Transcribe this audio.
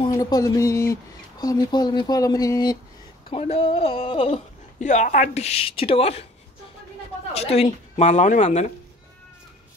Follow me, follow me, follow me, follow me. Come on. या, छिटो गर, छिटो हिँड। लाउनै मान्दैन।